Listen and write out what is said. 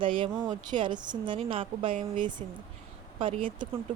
దయ్యమో వచ్చి అరుస్తుందని నాకు భయం వేసింది. పరిగెత్తుకుంటూ.